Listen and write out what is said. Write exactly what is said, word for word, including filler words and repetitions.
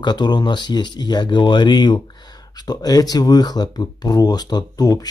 Который у нас есть. Я говорил, что эти выхлопы просто топ.